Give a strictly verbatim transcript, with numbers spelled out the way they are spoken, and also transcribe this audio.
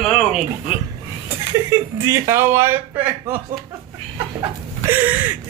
D I Y apparel.